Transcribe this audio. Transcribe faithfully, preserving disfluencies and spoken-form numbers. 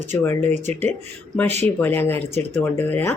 കുറച്ച് വെള്ളം ഒഴിച്ചിട്ട് മഷി പോലെ അങ്ങ് അരച്ചെടുത്ത് കൊണ്ടുവരിക.